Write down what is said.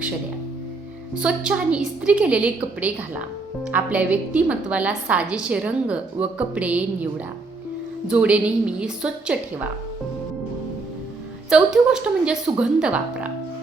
द्या. स्वच्छ आणि इस्त्री केलेले कपडे घाला. आपल्या व्यक्तिमत्वाला साजेसे रंग व कपडे निवडा. जोडे नेहमी स्वच्छ ठेवा. चौथी गोष्ट म्हणजे सुगंध वापरा.